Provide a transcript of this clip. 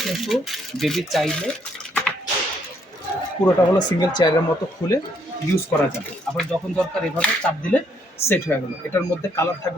কিন্তু বেবি চাইলে পুরোটা হলো সিঙ্গেল চেয়ারের মতো খুলে ইউজ করা যাবে। আবার যখন দরকার এভাবে চাপ দিলে সেট হয়ে গেল। এটার মধ্যে কালার থাকবে।